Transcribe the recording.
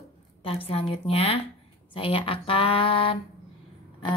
Tahap selanjutnya saya akan